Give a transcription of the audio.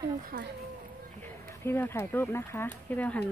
ค่ะ พี่เบลถ่ายรูปนะคะ พี่เบลหัน